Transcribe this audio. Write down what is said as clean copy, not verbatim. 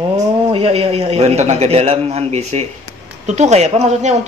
Oh, iya, iya, iya, iya. Buhan tenaga dalam han bisi. Itu tuh kayak apa maksudnya